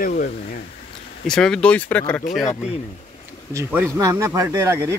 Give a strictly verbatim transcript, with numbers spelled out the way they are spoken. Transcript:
हुए हैं। इसमें भी दो स्प्रे कर रखे हैं आपने। तीन है जी। और इसमें हमने फर्टेरा करी।